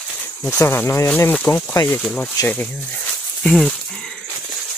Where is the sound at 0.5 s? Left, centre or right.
Left.